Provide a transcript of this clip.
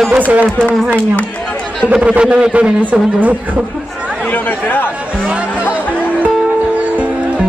Compuse hace unos años y que pretendo meter en el segundo disco. Y lo meterás.